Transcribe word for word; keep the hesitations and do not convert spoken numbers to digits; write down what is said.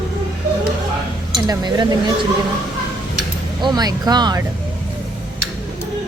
എന്റെ അമ്മ, ഇവരെന്തെങ്കിലും ചിരിക്കുന്നു? Oh my God.